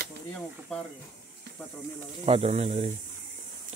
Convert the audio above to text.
Podrían ocupar 4.000 ladrillos. 4.000 ladrillos.